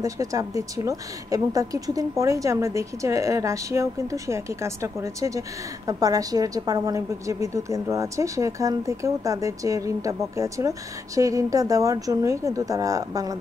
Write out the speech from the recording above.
বাংলাদেশকে চাপ দিচ্ছিল এবং তার কিছুদিন পরেই যে আমরা দেখি যে রাশিয়াও কিন্তু সে একই কাজটা করেছে, যে রাশিয়ার যে পারমাণবিক যে বিদ্যুৎ কেন্দ্র আছে সেখান থেকেও তাদের যে ঋণটা বকেয়া ছিল সেই ঋণটা দেওয়ার জন্যই কিন্তু তারা বাংলাদেশ।